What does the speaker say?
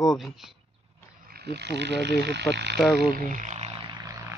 गोभी, ये पूरा देखो पत्ता गोभी।